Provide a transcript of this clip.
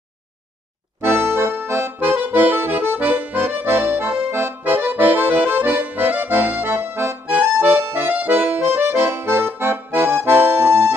(no speech)